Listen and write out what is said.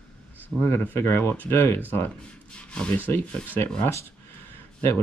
So we've got to figure out what to do. It's like, obviously, fix that rust. That would